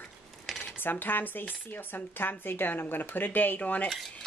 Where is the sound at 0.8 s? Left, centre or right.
Left.